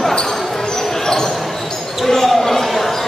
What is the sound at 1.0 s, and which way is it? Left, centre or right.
Basketball bounce, centre.